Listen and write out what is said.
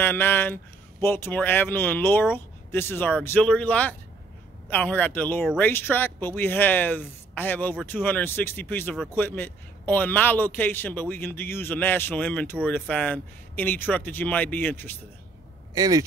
99 Baltimore Avenue in Laurel. This is our auxiliary lot out here at the Laurel Racetrack, but I have over 260 pieces of equipment on my location, but we can use a national inventory to find any truck that you might be interested in. Any